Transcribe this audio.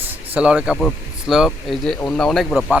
সালোয়ারের কাপড় স্লোপ, এই যে ওড়না অনেক বড়, 5।